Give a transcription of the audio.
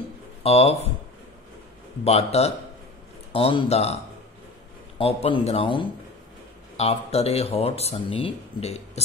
Of water on the open ground after a hot sunny day.